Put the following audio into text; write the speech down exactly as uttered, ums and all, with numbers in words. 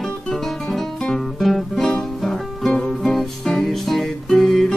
Θα κόβεις εισιτήριο.